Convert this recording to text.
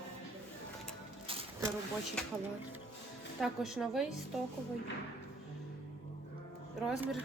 Та робочий халат. Також новий стоковий. Розмір.